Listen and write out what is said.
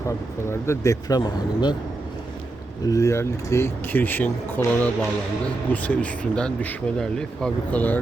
Fabrikalarda deprem anına özellikle kirişin kolona bağlandı. Guse üstünden düşmelerle fabrikalar.